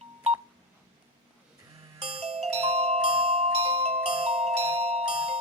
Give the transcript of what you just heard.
(no speech)